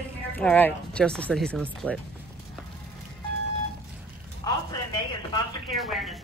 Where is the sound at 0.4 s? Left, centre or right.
Centre.